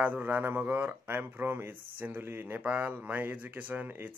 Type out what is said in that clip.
Bahadur Rana Magar. I am from is Sindhuli, Nepal. My education is